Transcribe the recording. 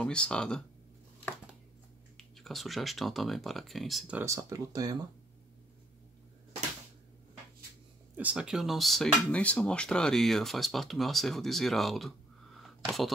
Compromissada. Fica a sugestão também para quem se interessar pelo tema. Esse aqui eu não sei nem se eu mostraria, faz parte do meu acervo de Ziraldo. Tá faltando.